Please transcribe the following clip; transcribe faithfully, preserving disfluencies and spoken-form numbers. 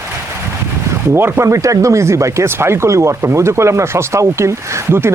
Work পারমিটটা একদম easy ভাই, case file করলে ওয়ার্ক পারমিট। ওই যে কইলাম না, সস্তা উকিল, দু তিন।